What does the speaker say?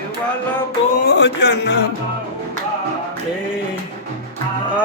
વાલા ભોજન.